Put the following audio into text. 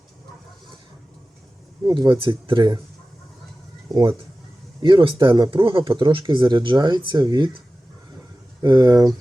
Ну, 23. От. І росте напруга, потрошки заряджається від.